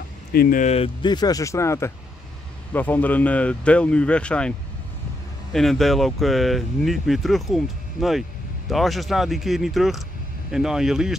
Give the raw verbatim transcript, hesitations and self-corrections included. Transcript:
In uh, diverse straten, waarvan er een uh, deel nu weg zijn en een deel ook uh, niet meer terugkomt. Nee, de Assenstraat die keert niet terug en de Anjelierstraat.